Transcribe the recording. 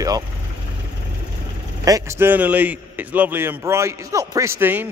Up. Externally, it's lovely and bright. It's not pristine.